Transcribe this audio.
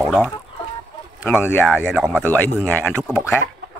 Đó. Nó bằng gà giai đoạn mà từ 70 ngày anh rút cái bột khác.